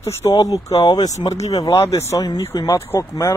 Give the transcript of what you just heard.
Zato što odluka ove smrdljive vlade sa ovim njihovim ad hoc merama.